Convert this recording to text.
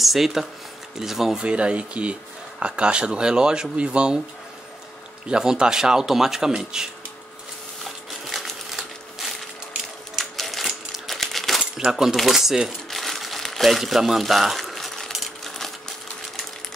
Receita, eles vão ver aí que a caixa do relógio e já vão taxar automaticamente. Já quando você pede para mandar.